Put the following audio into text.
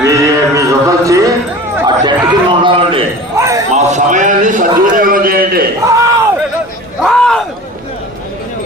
మీ జత వచ్చి ఆ టెంట్ కింద ఉండాలండి. మా సమయాన్ని సద్వినియోగం చేయండి.